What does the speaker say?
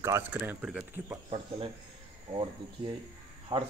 विकास करें, प्रगति के पथ पर चलें। और देखिए हर।